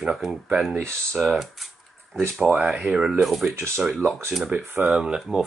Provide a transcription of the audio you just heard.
I can bend this part out here a little bit just so it locks in a bit firmly, more